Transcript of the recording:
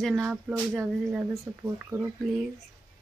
आप लोग ज़्यादा से ज़्यादा सपोर्ट करो प्लीज़।